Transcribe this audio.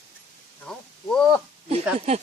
เอา โอ้ ดีครับ